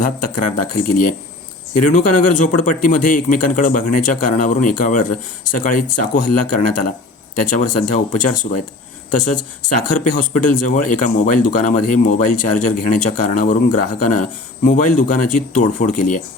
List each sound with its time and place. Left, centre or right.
0.0 s speech: left
9.6 s speech: left